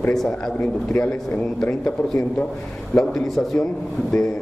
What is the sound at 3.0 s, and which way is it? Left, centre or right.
Speech, centre.